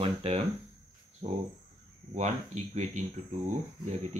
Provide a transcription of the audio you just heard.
One term. So 1 equating to 2, we are getting.